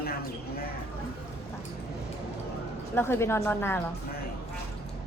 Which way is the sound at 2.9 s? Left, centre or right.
Centre.